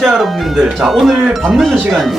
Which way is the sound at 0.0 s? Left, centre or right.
Centre.